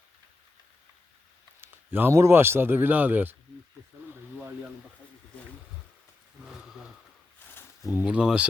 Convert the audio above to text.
Yağmur başladı birader. Bunu keselim de yuvarlayalım bakalım gidelim. Hemen gidelim. Buradan aşağı.